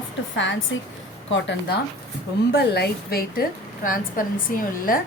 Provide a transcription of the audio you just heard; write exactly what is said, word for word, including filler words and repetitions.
Fancy cotton தான். ரொம்ப light weight, டிரான்ஸ்பரன்சியும் இல்லை.